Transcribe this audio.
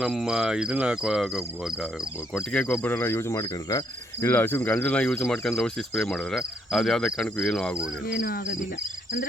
ನಮ್ಮ ಇದನ್ನ ಕೊಟ್ಟಿಗೆ ಗೊಬ್ಬರನ ಯೂಸ್ ಮಾಡ್ಕೊಂಡ್ರೆ, ಇಲ್ಲ ಹಸು ಗಂಜಲನ್ನ ಯೂಸ್ ಮಾಡ್ಕೊಂಡು ಔಷಧಿ ಸ್ಪ್ರೇ ಮಾಡಿದ್ರೆ ಅದು ಯಾವುದೇ ಕಾರಣಕ್ಕೂ ಏನೂ ಆಗುವುದಿಲ್ಲ. ಏನೂ ಆಗೋದಿಲ್ಲ. ಅಂದ್ರೆ.